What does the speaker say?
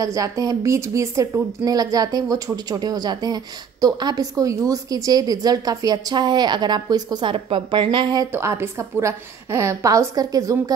लग जाते हैं, बीच बीच से टूटने लग जाते हैं, वो छोटे छोटे हो जाते हैं। तो आप इसको यूज़ कीजिए, रिजल्ट काफ़ी अच्छा है। अगर आपको इसको सारा पढ़ना है तो आप इसका पूरा पाउस करके जूम कर।